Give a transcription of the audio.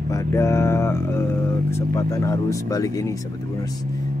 Pada kesempatan arus balik ini, sahabat Tribunners.